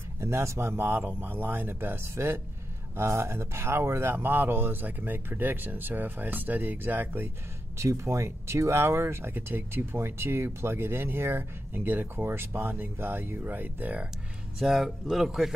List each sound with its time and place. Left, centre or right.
0.2 s speech: right
7.7 s speech: right
14.6 s speech: centre